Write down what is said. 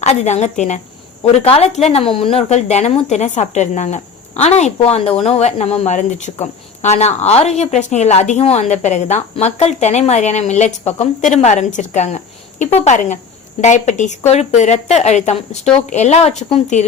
அதுதாங்க திணை. ஒரு காலத்துல நம்ம முன்னோர்கள் தினமும் திணை சாப்பிட்டு இருந்தாங்க. ஆனா இப்போ அந்த உணவை நம்ம மறந்துட்டு இருக்கோம். ஆனா ஆரோக்கிய பிரச்சனைகள் அதிகமா வந்த பிறகுதான் மக்கள் திணை மாதிரியான மில்லட்ஸ் பக்கம் திரும்ப ஆரம்பிச்சிருக்காங்க. இப்போ பாருங்க, டயபெட்டிஸ், கொழுப்பு, ரத்த அழுத்தம், ஸ்ட்ரோக் எல்லாவற்றுக்கும் தீர்வு.